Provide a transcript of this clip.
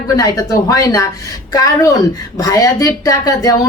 না, এটা তো হয় না। কারণ ভাইয়াদের টাকা যেমন।